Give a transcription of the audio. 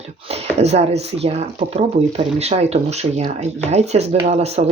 Зараз я попробую перемішаю, тому що я яйця збивала.